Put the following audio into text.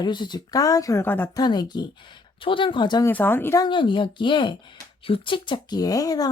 자료 수집과 결과 나타내기. 초등 과정에선 1학년 2학기에 규칙 찾기에 해당.